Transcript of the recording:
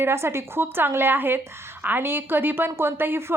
शरीरासाठी खूप चांगले आहेत आणि कधी पण कोणतंही फळ.